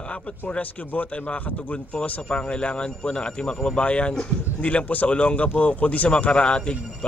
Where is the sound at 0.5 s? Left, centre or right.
Left.